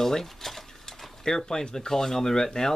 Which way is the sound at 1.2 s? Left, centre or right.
Centre.